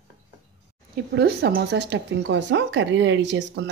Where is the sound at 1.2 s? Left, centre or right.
Right.